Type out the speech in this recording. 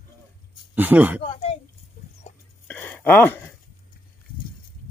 Hả?